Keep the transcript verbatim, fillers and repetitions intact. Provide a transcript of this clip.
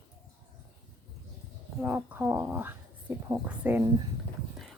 รอบคอ สิบหก เซน